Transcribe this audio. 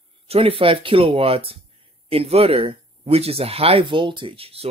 25 kilowatt inverter, which is a high voltage. So